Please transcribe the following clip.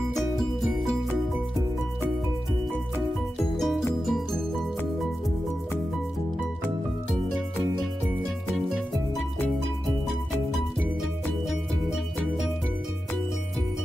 (no speech)